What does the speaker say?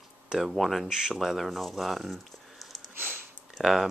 the 1-inch leather and all that, and